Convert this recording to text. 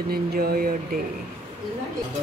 And enjoy your day.